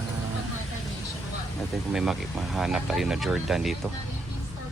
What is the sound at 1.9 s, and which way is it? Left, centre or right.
Speech, centre.